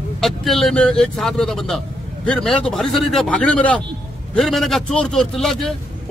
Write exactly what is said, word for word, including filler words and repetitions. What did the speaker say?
अकेले में एक साथ में था बंदा। फिर मैं तो भारी शरीर का भागने में रहा। फिर मैंने कहा चोर चोर चिल्ला के।